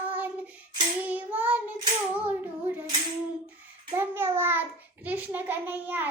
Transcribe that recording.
જીવન થોડું રહ્યું. ધન્યવાદ. કૃષ્ણ કનૈયા.